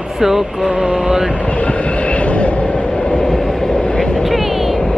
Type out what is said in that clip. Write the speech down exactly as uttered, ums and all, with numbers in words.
So cold. There's the train.